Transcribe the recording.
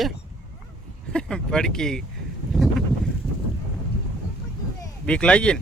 પડકી બીક લાગી ને?